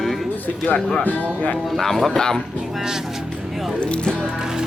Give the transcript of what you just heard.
สุดยอดพ่อสุดยอด ตามครับตาม